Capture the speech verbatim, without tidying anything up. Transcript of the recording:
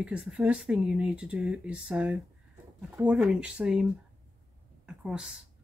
Because the first thing you need to do is sew a quarter inch seam across.